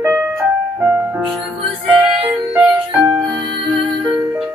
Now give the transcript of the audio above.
Je vous aime et je pars.